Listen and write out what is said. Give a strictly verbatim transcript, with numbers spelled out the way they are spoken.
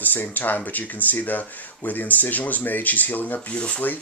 The same time, but you can see the where the incision was made. She's healing up beautifully.